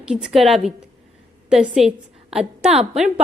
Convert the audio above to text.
नक्कीच करावीत. तसेच आत्ता आपण.